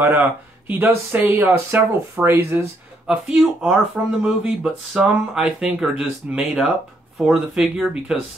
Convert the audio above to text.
But he does say several phrases. A few are from the movie, but some I think are just made up for the figure because